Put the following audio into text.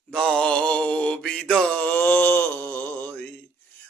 দাও বিদায়।